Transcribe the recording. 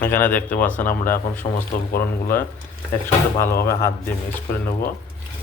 এখানে দেখতে পাচ্ছেন আমরা এখন সমস্ত উপকরণগুলো একসাথে ভালোভাবে হাত দিয়ে মিক্স করে নেব।